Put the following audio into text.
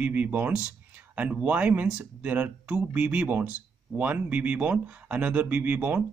BB bonds, and Y means there are two BB bonds, one BB bond, another BB bond.